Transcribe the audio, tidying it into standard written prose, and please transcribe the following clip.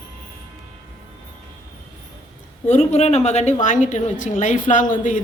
ஒரு முறை நம்ம கண்டி வாங்கிட்டோன்னு வச்சுங்க, லைஃப் லாங் வந்து.